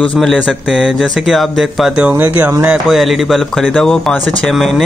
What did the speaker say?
Use में ले सकते हैं। जैसे कि आप देख पाते होंगे कि हमने कोई LED bulb खरीदा, वो 5 से 6 महीने।